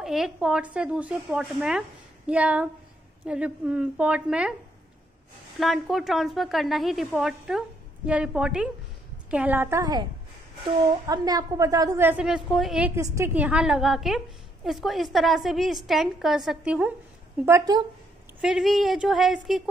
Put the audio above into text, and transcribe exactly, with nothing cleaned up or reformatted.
एक पॉट से दूसरे पॉट में या पॉट में प्लांट को ट्रांसफ़र करना ही रिपोर्ट या रिपोर्टिंग कहलाता है। तो अब मैं आपको बता दूं, वैसे मैं इसको एक स्टिक यहाँ लगा के इसको इस तरह से भी स्टैंड कर सकती हूँ, बट फिर भी ये जो है इसकी।